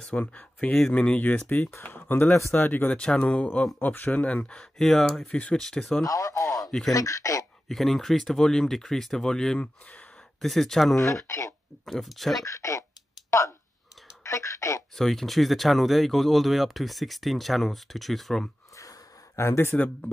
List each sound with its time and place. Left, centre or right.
0.0 s speech: centre
3.0 s speech: centre
4.7 s speech: centre
5.3 s speech: centre
6.0 s speech: left
7.6 s speech: centre
11.2 s speech: left
11.8 s speech: centre
12.4 s speech: left
15.0 s speech: centre
18.8 s a sound: left